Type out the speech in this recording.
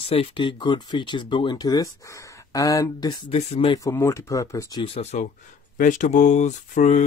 Safety, good features built into this. And this is made for multi-purpose juicer, so vegetables, fruit.